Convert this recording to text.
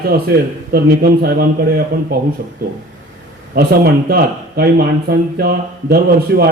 असेल तर निकम साहेबांकडे आपण पाहू शकतो. असं म्हणतात, काही माणसांच्या दरवर्षी.